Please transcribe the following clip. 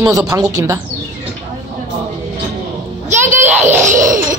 면서 방구 낀다. 예예예예.